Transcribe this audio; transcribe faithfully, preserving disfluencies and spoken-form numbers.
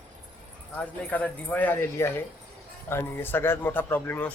आज नाही का आता दिवाळी आलेली आहे आणि सगळ्यात मोठा प्रॉब्लेम.